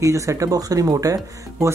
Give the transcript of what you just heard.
ये जो setup box का रिमोट है वो।